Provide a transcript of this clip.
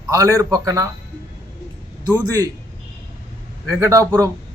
ఆలేరు పక్కన దూది వెంకటాపురం.